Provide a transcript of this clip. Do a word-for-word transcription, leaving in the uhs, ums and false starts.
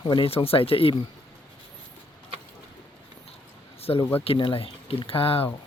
วันนี้สงสัยจะอิ่ม สรุปว่ากินอะไร กินข้าว